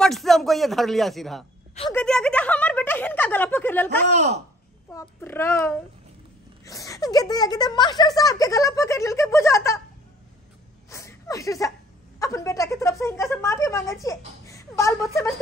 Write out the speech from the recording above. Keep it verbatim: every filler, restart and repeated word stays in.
पट से हमको ये धर लिया सीधा। गदिया गदिया हमर बेटा हिनका गला पकड़ लेलका। हाँ। बाप रे, गदिया गदिया मास्टर साहब के गला पकड़ लेलकै बुझाता। मास्टर साहब अपन बेटा के तरफ से हिनका से माफी मांगे छियै, बाल बच्चा समझ।